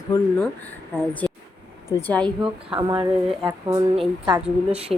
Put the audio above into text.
ধন্য। যে তো যাই হোক, আমার এখন এই কাজগুলো সেরে।